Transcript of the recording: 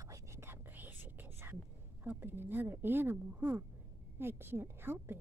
Probably think I'm crazy because I'm helping another animal, huh? I can't help it.